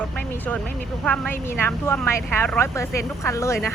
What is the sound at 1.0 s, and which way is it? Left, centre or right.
Speech, centre.